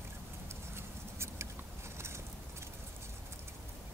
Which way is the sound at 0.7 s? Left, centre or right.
Right.